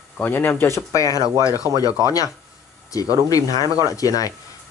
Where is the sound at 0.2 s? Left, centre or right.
Left.